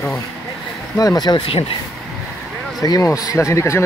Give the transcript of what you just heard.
No demasiado exigente. Seguimos las indicaciones.